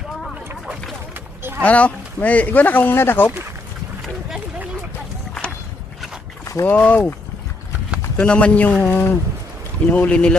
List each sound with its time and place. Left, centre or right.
1.1 s a sound: right
1.6 s speech: centre
6.4 s boat: left
6.7 s speech: centre
8.1 s a man's voice: centre